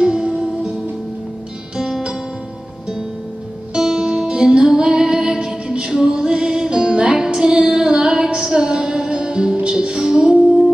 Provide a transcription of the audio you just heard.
You know I can't control it. I'm acting like such a fool.